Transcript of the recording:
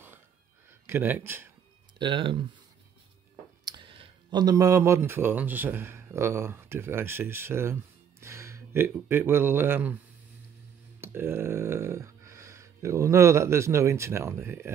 Connect. On the more modern phones or devices, it will know that there's no internet on it.